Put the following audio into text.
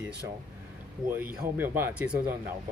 接受，我以后没有办法接受这种老公。